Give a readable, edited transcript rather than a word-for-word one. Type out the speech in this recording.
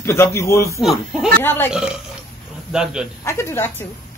Spit up the whole food. You have like... That good. I could do that too.